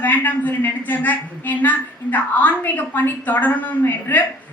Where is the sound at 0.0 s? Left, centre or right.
Left.